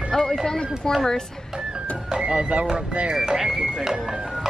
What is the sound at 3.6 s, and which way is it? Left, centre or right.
Speech, right.